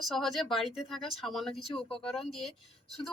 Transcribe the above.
সহজে বাড়িতে থাকা সামান্য কিছু উপকরণ দিয়ে শুধু।